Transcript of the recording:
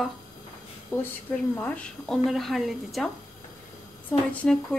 Bulaşıklarım var. Onları halledeceğim. Sonra içine koy.